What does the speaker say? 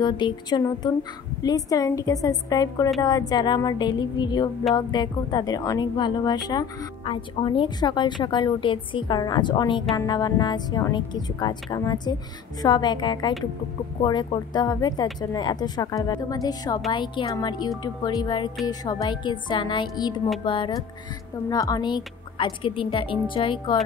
দেখছো নতুন, প্লিজ চ্যানেলটিকে সাবস্ক্রাইব করে দাও। আর যারা আমার daily video blog দেখো তাদের অনেক ভালোবাসা। আজ অনেক সকাল সকাল উঠেছি, কারণ আজ অনেক রান্না বান্না আছে, অনেক কিছু কাজ কাম আছে, সব একা একাই টুকটুক টুক করে করতে হবে, তার জন্য এত সকালবেলা। তোমাদের সবাইকে, আমার ইউটিউব পরিবারকে সবাইকে জানাই ঈদ মোবারক। তোমরা অনেক আজকের দিনটা এনজয় করো।